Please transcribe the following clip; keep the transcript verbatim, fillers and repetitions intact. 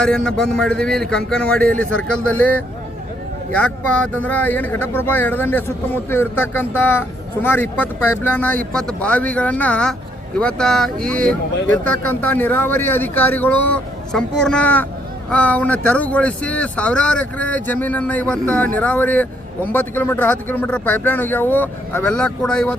ದಾರಿಯನ್ನು ಬಂದ್ ಮಾಡಿದೀವಿ ಇಲ್ಲಿ ಕಂಕನವಾಡಿಯಲ್ಲಿ ಸರ್ಕಲ್ದಲ್ಲಿ. ಯಾಕಪ್ಪ ಅಂತಂದ್ರೆ ಏನು ಘಟಪ್ರಭಾ ಎಡದಂಡೆ ಸುತ್ತಮುತ್ತ ಇರ್ತಕ್ಕಂಥ ಸುಮಾರು ಇಪ್ಪತ್ತು ಪೈಪ್ಲೈನ್, ಇಪ್ಪತ್ತು ಬಾವಿಗಳನ್ನು ಇವತ್ತ ಈ ಇರ್ತಕ್ಕಂಥ ನೀರಾವರಿ ಅಧಿಕಾರಿಗಳು ಸಂಪೂರ್ಣ ಆ, ಅವನ್ನ ತೆರವುಗೊಳಿಸಿ ಸಾವಿರಾರು ಎಕರೆ ಜಮೀನನ್ನು ಇವತ್ತು ನೀರಾವರಿ ಒಂಬತ್ತು ಕಿಲೋಮೀಟರ್, ಹತ್ತು ಕಿಲೋಮೀಟರ್ ಪೈಪ್ಲೈನ್ ಹೋಗ್ಯಾವು. ಅವೆಲ್ಲ ಕೂಡ ಇವತ್ತು.